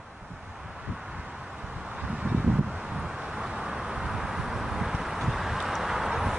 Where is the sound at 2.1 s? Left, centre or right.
Right.